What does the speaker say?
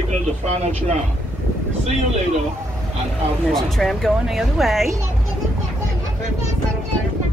Signal the final tram. See you later and have fun. There's a tram going the other way.